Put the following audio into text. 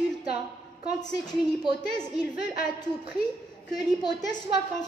Résultat. Quand c'est une hypothèse, ils veulent à tout prix que l'hypothèse soit.